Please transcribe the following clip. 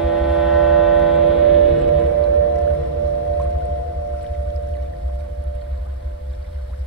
(no speech)